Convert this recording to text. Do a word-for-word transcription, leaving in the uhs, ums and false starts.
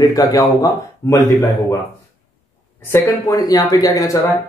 का क्या होगा, मल्टीप्लाई होगा। सेकंड पॉइंट यहाँ पे क्या कहना चाह रहा है?